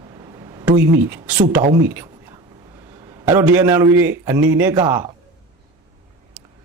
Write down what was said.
တွေးမိတယ်ဆုတောင်းမိတယ်ပေါ့ဗျာ။အဲ့တော့ TNLA အနေနဲ့က